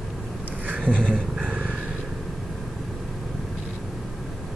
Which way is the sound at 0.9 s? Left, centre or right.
Centre.